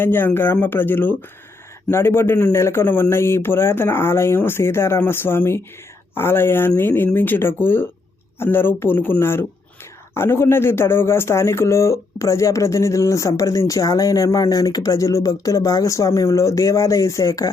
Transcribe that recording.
గంజాం గ్రామ ప్రజలు నడిబొడ్డున నెలకొని ఉన్న ఈ పురాతన ఆలయం సీతారామస్వామి ఆలయాన్ని నిర్మించుటకు అందరూ పూనుకున్నారు. అనుకున్నది తడవుగా స్థానికులు ప్రజాప్రతినిధులను సంప్రదించి ఆలయ నిర్మాణానికి ప్రజలు భక్తుల భాగస్వామ్యంలో దేవాదాయ శాఖ.